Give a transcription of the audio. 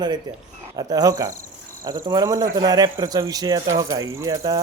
आहे त्या. आता हो का, आता तुम्हाला म्हणलं होतं ना रॅप्टरचा विषय. आता हो का, हे आता.